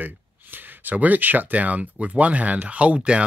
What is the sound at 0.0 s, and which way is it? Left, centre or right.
Speech, right.